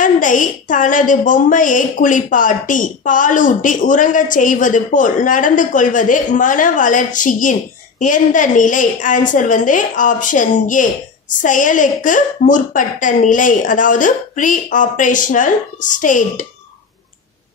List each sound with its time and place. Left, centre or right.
0.0 s a woman's voice: left